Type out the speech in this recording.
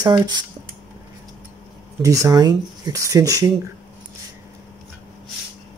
Saw its design, its finishing.